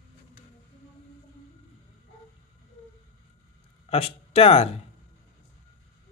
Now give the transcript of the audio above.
Star.